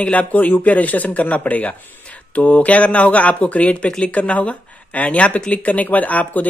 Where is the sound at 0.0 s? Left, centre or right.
Left.